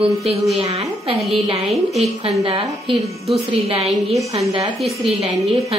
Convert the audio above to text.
बुनते हुए आए, पहली लाइन एक फंदा, फिर दूसरी लाइन ये फंदा, तीसरी लाइन ये फंदा।